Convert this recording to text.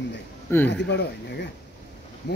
माथिबाट होइन क्या।